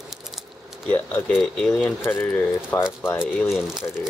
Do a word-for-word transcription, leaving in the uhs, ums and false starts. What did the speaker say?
Yeah, okay, Alien Predator, Firefly, Alien Predator.